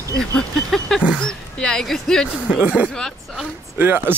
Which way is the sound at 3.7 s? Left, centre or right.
Right.